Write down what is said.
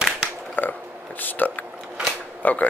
Oh, it's stuck. Okay.